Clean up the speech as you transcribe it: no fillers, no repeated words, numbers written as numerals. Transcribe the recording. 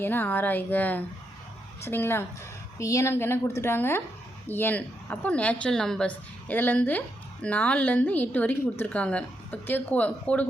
என ஆராய்க. சரிங்களா? இப்போ ஏ நமக்கு என்ன கொடுத்துட்டாங்க? என். அப்போ நேச்சுரல் நம்பர்ஸ் இதுலேருந்து 4லேருந்து 8 வரைக்கும் கொடுத்துருக்காங்க. இப்போ கோடு.